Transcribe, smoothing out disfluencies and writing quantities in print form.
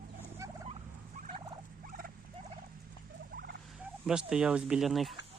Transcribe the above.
Бачите, я ось біля них.